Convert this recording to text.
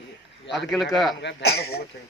ಅದಕ್ಕೆಲ್ಲಕ್ಕ.